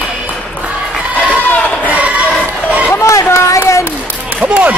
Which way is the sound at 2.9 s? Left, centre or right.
Left.